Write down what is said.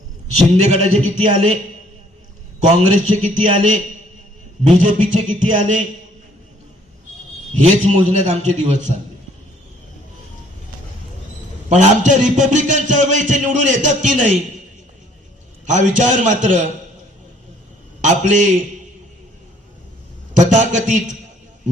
शिंदे गटाचे किती आले, काँग्रेसचे किती आले, बीजेपीचे किती आले, हेच मोजण्यात आमचे दिवस चालले. पण आमच्या रिपब्लिकन चळवळीचे निवडून येतात की नाही हा विचार मात्र आपले तथाकथित.